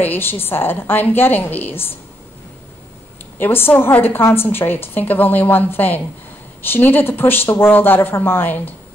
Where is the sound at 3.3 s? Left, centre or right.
Left.